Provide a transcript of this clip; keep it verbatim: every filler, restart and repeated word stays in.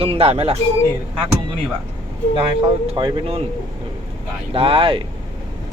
นู่นได้ไหมล่ะ นี่ฮักลงตรงนี้ปะ ได้เขาถอยไปนู่น ได้ ได้